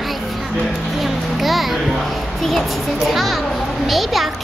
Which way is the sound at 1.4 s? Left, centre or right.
Centre.